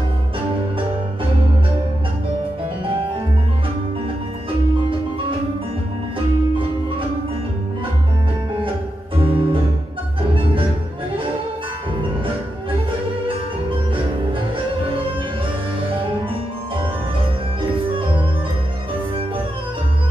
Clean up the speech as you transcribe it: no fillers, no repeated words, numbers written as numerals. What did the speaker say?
(no speech)